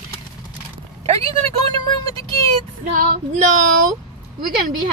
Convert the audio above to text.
Are you gonna go in the room with the kids? No. No. We're gonna be